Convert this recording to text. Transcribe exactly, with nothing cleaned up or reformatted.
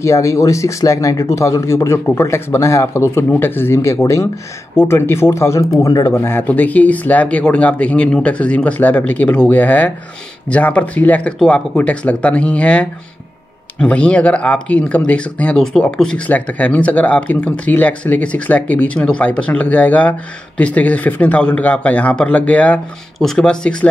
की आ गई और इस six lakh ninety two thousand के ऊपर जो टोटल टैक्स बना है आपका दोस्तों new tax regime के अकॉर्डिंग वो twenty four thousand two hundred बना है। तो देखिए इस स्लैब के अकॉर्डिंग आप देखेंगे new tax regime का स्लैब एप्लीकेबल हो गया है, जहां पर थ्री लाख तक तो आपका कोई टैक्स लगता नहीं है। वहीं अगर आपकी इनकम देख सकते हैं दोस्तों up to six lakh तक है, मीन्स अगर आपकी इनकम थ्री लाख से लेकर सिक्स लाख के बीच में तो फाइव परसेंट लग जाएगा। तो इस तरीके से फिफ्टीन थाउजेंड का आपका यहाँ पर लग गया। उसके बाद सिक्स।